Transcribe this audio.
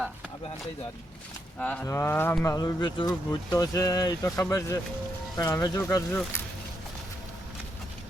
આપણે હંતાઈ જવાનું. હા. હા, મારું બેટું ભૂત તો છે એ તો ખબર છે, પણ હવે શું કરશું?